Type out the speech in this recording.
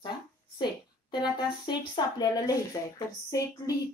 Set. तर आता sets आपल्याला लिहायचा आहे, तर सेट.